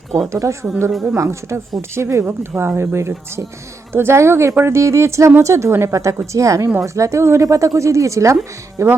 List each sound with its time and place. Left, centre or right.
0.3 s speech: right
0.9 s speech: centre
1.1 s speech: right
2.6 s speech: right